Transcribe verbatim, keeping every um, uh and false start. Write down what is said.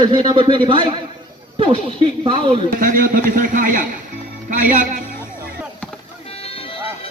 Jersey number twenty-five. Pushing foul. Antonio to Mister Kayak. Kayak.